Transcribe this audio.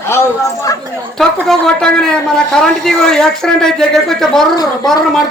తొక్కు తొక్కు కొట్టంగానే మన కరెంట్ తీగలు యాక్సిడెంట్ అయితే దగ్గరికి వచ్చే బర్ర బర్ర.